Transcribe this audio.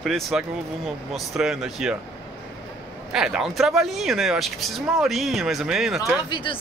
Preço lá que eu vou mostrando aqui, ó. É, dá um trabalhinho, né? Eu acho que precisa uma horinha, mais ou menos, até.